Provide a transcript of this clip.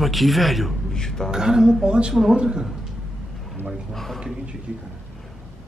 Aqui, velho. O bicho tá... Cara, uma paulada em cima da outra, cara. Tomara que não ataque a gente aqui, cara.